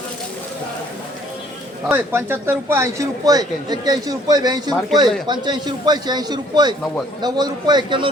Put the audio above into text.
75 रुपये, 80 रुपये, 81 रुपये, 82 रुपये, 85 रुपये, 86 रुपये, 90. 90 रुपये, 91.